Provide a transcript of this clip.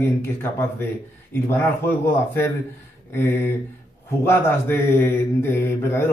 Que es capaz de hilvanar juego, hacer jugadas de verdadero.